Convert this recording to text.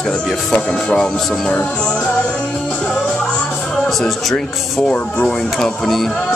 Gotta be a fucking problem somewhere. It says Drink 4 Brewing Company.